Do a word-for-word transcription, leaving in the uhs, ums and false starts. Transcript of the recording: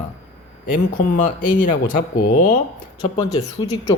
M, N이라고 잡고 첫 번째 수직.